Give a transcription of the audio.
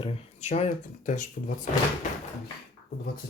Чая теж по 25, ой, по 20.